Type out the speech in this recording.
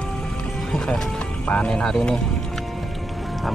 Panen hari ini.